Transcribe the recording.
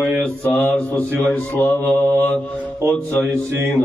Есть царство, сила и слава Отца и Сына.